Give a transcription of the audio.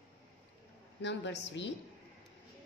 Number 3.